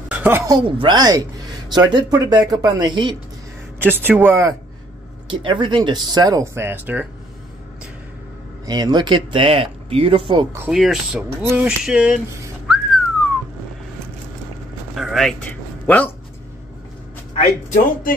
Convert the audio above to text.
All right, so I did put it back up on the heat just to get everything to settle faster. And look at that beautiful clear solution. All right, well, I don't think